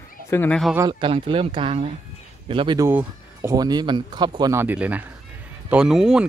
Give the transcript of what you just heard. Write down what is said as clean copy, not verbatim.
ซึ่งอันนั้นเขาก็กำลังจะเริ่มกลางแล้ว เดี๋ยวเราไปดู โอ้โหอันนี้มันครอบครัวนอร์ดิกเลยนะ ตัวนู้น